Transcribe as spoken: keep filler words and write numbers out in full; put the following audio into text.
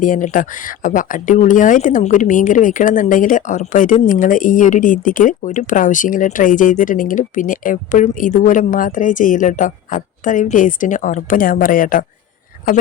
കേട്ടോ. അപ്പോൾ അടിപൊളിയായിട്ട് നമുക്കൊരു മീൻകറി വെക്കണം എന്നുണ്ടെങ്കിൽ ഉറപ്പായിട്ടും നിങ്ങൾ ഈ ഒരു രീതിക്ക് ഒരു പ്രാവശ്യമെങ്കിലും ട്രൈ ചെയ്തിട്ടുണ്ടെങ്കിൽ പിന്നെ എപ്പോഴും ഇതുപോലെ മാത്രമേ ചെയ്യുള്ളൂ കേട്ടോ. അത്രയും ടേസ്റ്റിന് ഉറപ്പ് ഞാൻ പറയാം കേട്ടോ. അപ്പോൾ.